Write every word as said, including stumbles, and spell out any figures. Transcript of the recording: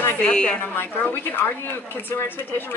I get up there and I'm like, girl, we can argue consumer expectation.